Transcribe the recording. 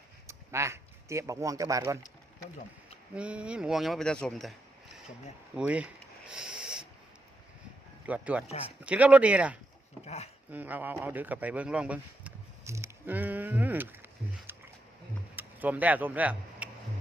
มาเจี๊ยบบักม่วงเจ้าบาทก่อน ต้นสม นี่หม่วงยังไม่เป็นตาสมจ้ะ สมเนี่ย อุ้ยจวดจวด จ้า กินกับรสดีนะ จ้า เอาเดี๋ยวกลับไปเบิ้งลองเบิ้งสมแท้สมแท้